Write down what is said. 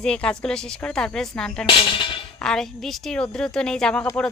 যে কাজগুলো শেষ করে তারপরে স্নান টান করবো। আর বৃষ্টি রৌদ্র তো নেই, জামা কাপড়।